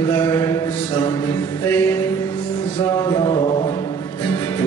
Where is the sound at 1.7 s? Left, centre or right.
Centre.